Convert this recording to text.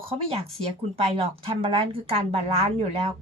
เขาไม่อยากเสียคุณไปหรอก Temperance คือการ balance อยู่แล้ว